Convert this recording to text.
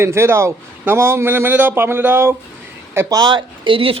ছেড়ে দাও, নামাও, মেলে মেলে দাও, পা মেলে দাও, পা এদিকে।